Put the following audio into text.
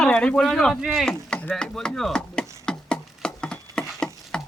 Ready બોલજો. Ready બોલજો.